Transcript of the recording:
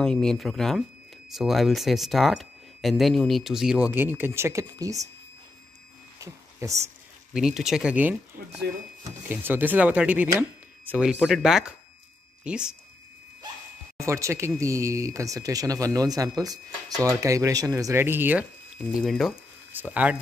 My main program. So I will say start, and then you need to zero again. You can check it, please. Okay, yes, we need to check again. With zero. Okay, so this is our 30 ppm. So we'll put it back, please. For checking the concentration of unknown samples. So our calibration is ready here in the window. So add